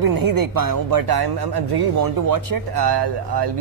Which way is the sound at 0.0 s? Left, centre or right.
Right.